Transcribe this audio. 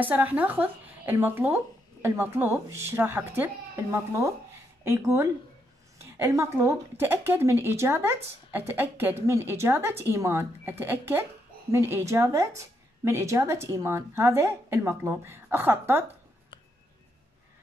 هسه راح ناخذ المطلوب. المطلوب إيش راح اكتب؟ المطلوب يقول المطلوب تأكد من إجابة، أتأكد من إجابة إيمان، أتأكد من إجابة إيمان، هذا المطلوب. أخطط.